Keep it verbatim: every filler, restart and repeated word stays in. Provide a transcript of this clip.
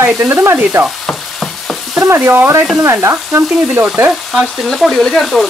ആയിട്ടുണ്ട്, മതി കേട്ടോ, ഇത്ര മതി, ഓവറായിട്ടൊന്നും വേണ്ട. നമുക്കിനി ഇതിലോട്ട് ആവശ്യത്തിനുള്ള പൊടികൾ ചേർത്ത് കൊടുക്കാം.